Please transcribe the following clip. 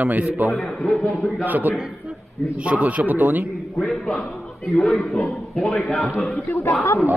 Esse pão. Chocotone? 58 polegadas.